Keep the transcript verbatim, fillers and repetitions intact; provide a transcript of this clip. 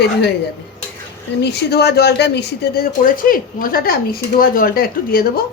Ready হয়ে যাবে। Mixie ধোয়া জলটা মিক্সিতে করেছি মশলাটা, মিক্সি ধোয়া জলটা একটু দিয়ে দেবো।